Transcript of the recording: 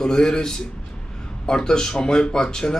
হয়ে রয়েছে, অর্থাৎ সময় পাচ্ছে না।